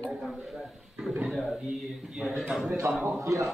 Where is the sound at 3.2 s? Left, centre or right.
Right.